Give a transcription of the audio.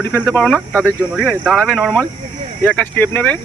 ফেলতে পারো না তাদের জন্য, ঠিক আছে? দাঁড়াবে নর্মাল, এই একটা স্টেপ নেবে।